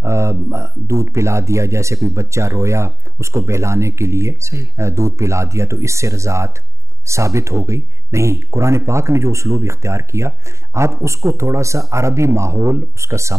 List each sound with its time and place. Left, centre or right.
0.0 s speech: right